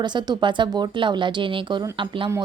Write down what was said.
थोडासा तुपाचा बोट लावला, जेणेकरून आपला.